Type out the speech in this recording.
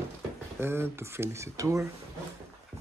And to finish the tour,